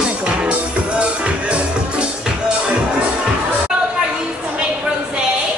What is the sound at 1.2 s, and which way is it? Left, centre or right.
Music, right.